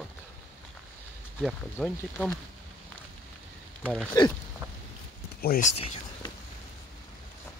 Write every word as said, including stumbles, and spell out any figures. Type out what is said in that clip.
Я под зонтиком. Море, море встретит.